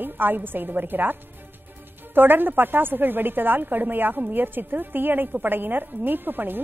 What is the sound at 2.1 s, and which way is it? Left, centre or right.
A woman's voice, right.